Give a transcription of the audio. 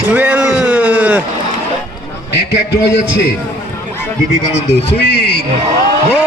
Jewel. 1-1 draw যাচ্ছে। Vivekananda swing.